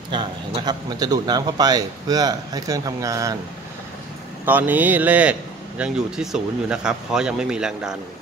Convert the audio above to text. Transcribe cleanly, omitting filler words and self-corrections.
เห็นไหมครับ มันจะดูดน้ำเข้าไปเพื่อให้เครื่องทำงาน ตอนนี้เลขยังอยู่ที่0อยู่นะครับ เพราะยังไม่มีแรงดัน